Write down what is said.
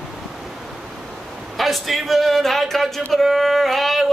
Hi, Steven. Hi, Kai Jupiter. Hi,